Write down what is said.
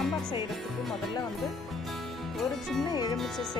சாம்பார் செய்கிறதுக்கு முதல்ல வந்து ஒரு சின்ன எலுமிச்சை.